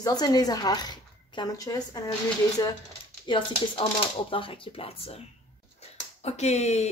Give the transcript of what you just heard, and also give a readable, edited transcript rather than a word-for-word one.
Dus dat zijn deze haarklemmetjes. En dan ga ik nu deze elastiekjes allemaal op dat rekje plaatsen. Oké,